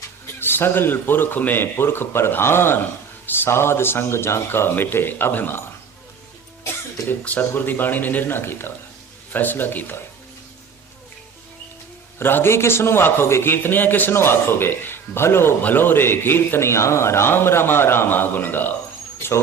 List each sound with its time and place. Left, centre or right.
0.3 s a man's voice: left
7.1 s speech: left
12.2 s a man's voice: left